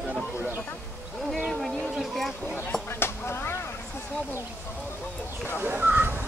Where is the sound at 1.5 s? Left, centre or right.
Centre.